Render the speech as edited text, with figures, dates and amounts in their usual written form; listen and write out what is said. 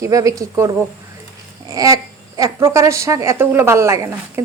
কীভাবে কি করব। এক এক প্রকারের শাক এতগুলো ভালো লাগে না। কিন্তু।